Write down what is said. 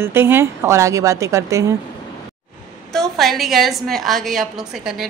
मिलते हैं और आगे बातें करते हैं। तो फाइनली गाइस मैं आ गई आप लोग से करने।